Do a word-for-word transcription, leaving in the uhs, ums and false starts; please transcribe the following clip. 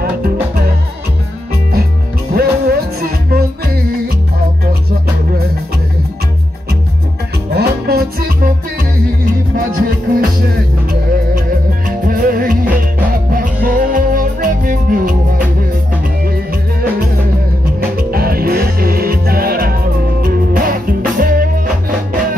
Dúpẹ́. Owó tí mo ní àbọ̀tá ọ̀rẹ́ mi. Ọmọ tí mo bí má jẹ́ kó ṣe rẹ̀. Bàbá mo wọ ọ̀rẹ́ mi mi ò ayé mi. Ayé mi dára o. Dúpẹ́.